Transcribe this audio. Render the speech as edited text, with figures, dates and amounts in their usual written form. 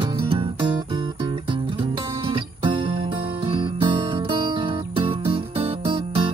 (no speech)